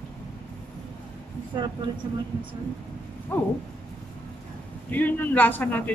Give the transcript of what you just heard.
Masarap pa rin sa Mang Inasal. Oo. Yun yung lasa natin.